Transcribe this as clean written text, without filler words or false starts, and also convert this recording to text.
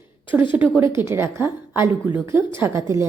ছোটো ছোটো করে কেটে রাখা আলুগুলোকেও ছাঁকা তেলে।